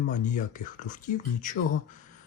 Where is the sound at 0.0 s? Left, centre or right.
Centre.